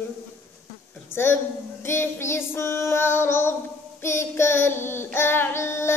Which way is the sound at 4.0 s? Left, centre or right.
Left.